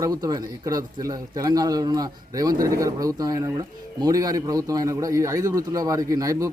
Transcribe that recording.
ప్రభుత్వమైన ఇక్కడ తెలంగాణలో ఉన్న రేవంత్ రెడ్డి గారి ప్రభుత్వం అయినా కూడా, మోడీ గారి ప్రభుత్వం అయినా కూడా ఈ 5 వృత్తుల వారికి.